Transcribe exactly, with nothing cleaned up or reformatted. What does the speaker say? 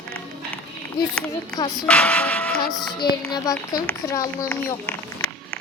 Bir sürü kasım var. Kas yerine bakın, krallığım yok.